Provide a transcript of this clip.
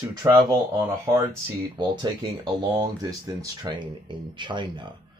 To travel on a hard seat while taking a long-distance train in China.